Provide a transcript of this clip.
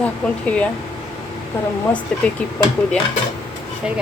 झाकून ठेवूया, तर मस्तपैकी पकू द्या.